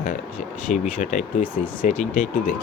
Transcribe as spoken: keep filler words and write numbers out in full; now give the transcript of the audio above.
সেই বিষয়টা একটু, সেই সেটিংটা একটু দেখি।